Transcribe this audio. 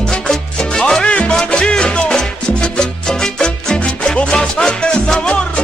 Ahí, Panchito, con bastante sabor.